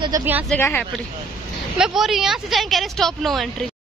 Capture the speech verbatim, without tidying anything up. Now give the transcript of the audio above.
जब यहाँ से जगह है पड़ी, मैं बोल रही हूँ यहाँ से जाएंगे, कह रहे stop no entry.